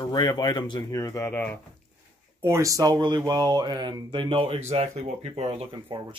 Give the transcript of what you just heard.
Array of items in here that always sell really well, and they know exactly what people are looking for, which